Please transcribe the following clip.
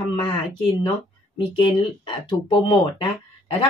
ำมาหากินเนาะมีเกณฑ์ถูกโปรโมทนะแต่ถ้า